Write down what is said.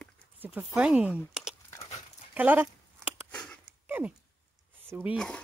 Super fein. Carlotta. Komm her. Subi.